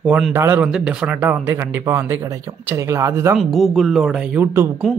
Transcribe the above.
$1 வந்து டெஃபினட்டாக வந்து கண்டிப்பாக வந்து கிடைக்கும், சரிங்களா? அதுதான் கூகுளோட யூடியூபுக்கும்.